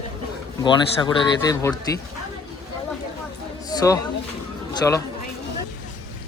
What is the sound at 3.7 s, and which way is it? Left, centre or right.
A man's voice, centre.